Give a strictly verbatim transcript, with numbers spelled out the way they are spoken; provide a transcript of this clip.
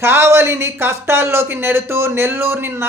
కావలిని కష్టాల్లోకి నెడుతూ నెల్లూరుని.